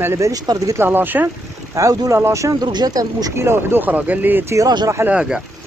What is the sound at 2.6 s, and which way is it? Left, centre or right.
Speech, right.